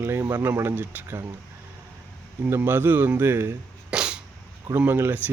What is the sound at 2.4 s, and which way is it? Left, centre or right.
Speech, right.